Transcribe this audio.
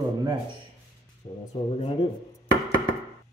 A mesh. So that's what we're gonna do.